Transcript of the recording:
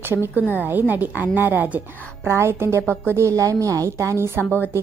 ക്ഷമിക്കുന്നതായി നടി അന്ന രാജൻ. പ്രായത്തിന്റെ പക്വതയില്ലായ്മയായി താൻ ഈ സംഭവത്തെ